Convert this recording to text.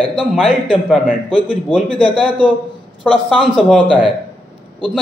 एकदम mild temperament, कोई कुछ बोल भी देता है तो थोड़ा शांत स्वभाव का है, उतना।